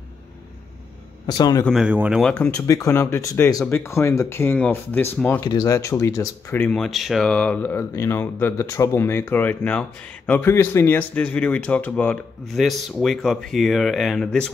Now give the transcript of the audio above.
Assalamu alaikum everyone, and welcome to Bitcoin Update today. So Bitcoin, the king of this market, is actually just pretty much the troublemaker right now. Now previously in yesterday's video we talked about this wake up here and this.